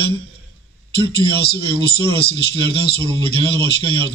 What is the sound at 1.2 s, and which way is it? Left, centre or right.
Speech, left.